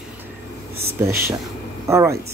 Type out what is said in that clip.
Special. All right.